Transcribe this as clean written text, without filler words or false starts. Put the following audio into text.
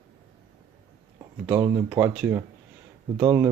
W dolnym płacie.